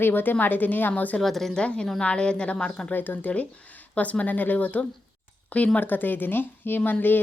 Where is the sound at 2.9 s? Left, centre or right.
Left.